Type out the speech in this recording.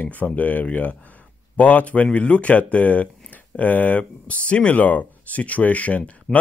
From the area. But when we look at the similar situation, not